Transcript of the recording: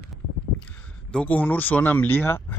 Donc, hunu risona mliha,